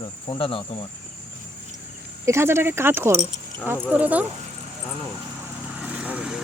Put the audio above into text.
ফোনটা দাও তোমার। এই খাঁচাটাকে কাত করো, কাত করে দাও।